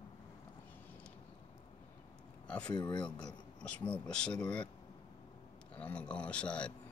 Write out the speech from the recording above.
I feel real good. I'm gonna smoke a cigarette and I'm gonna go inside.